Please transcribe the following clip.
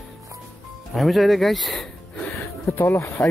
हामी चाहिँ अहिले गाइस तल।